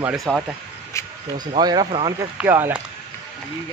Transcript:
हमारे साथ है। तो सुनाओ यार फरहान का क्या हाल है? ठीक।